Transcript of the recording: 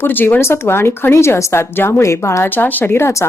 जीवनसत्व आणि खनिजे असतात, ज्यामुळे बाळाच्या शरीराचा.